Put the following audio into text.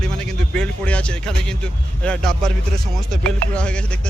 পরিমাণে কিন্তু বেল্ট পড়ে আছে। এখানে কিন্তু ডাব্বার ভিতরে সমস্ত বেল্ট পুরো হয়ে গেছে দেখতে।